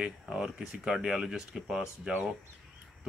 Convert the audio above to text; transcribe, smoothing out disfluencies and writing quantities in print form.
और किसी कार्डियोलॉजिस्ट के पास जाओ।